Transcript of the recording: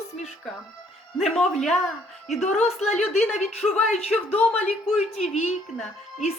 Усмішкам. Немовля, і доросла людина відчувають, що вдома лікують і вікна, і